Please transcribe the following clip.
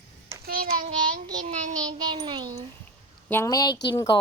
ให้บางแรงกินอันนี้ได้ไหม ยังไม่ให้กินก่อน